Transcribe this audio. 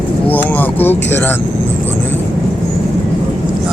우엉하고 계란 이거는.